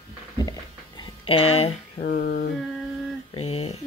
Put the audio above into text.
E, R, R.